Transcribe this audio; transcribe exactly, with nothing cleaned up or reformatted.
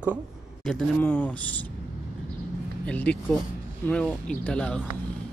Ya tenemos el disco nuevo instalado.